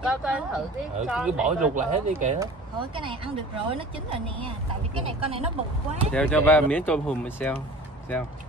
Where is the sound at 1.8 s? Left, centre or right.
Right.